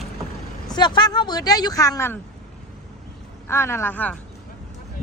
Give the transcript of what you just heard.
เสือกฟางเข้าบืดได้อยู่ข้างนั่น นั่นแหละค่ะ